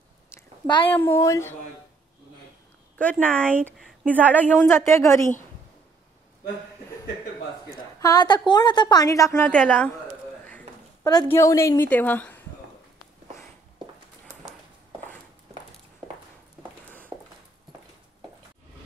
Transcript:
Bye Amol, good night. मी झाडं घेऊन जाते घरी. हा, आता कोण आता पाणी टाकणार त्याला? परत घेऊन येईन मी तेव्हा.